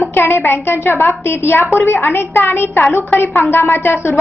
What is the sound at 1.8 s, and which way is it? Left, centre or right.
Speech, left.